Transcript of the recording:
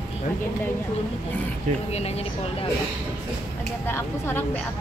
Agendanya. Agendanya di Polda apa? Agenda aku sekarang BAP.